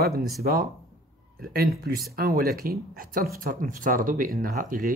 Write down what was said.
بالنسبة ل n plus 1، ولكن حتى نفترضوا بأنها.